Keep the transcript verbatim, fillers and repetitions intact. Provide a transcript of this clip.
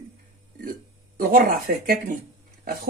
الغراف هكاكني.